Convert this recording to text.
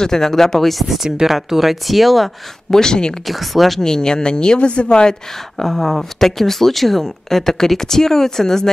Иногда повысится температура тела, больше никаких осложнений она не вызывает. В таким случаям это корректируется.